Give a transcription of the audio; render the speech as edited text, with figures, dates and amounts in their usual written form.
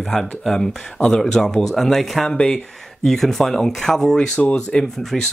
Had other examples, and they can be, you can find it on cavalry swords, infantry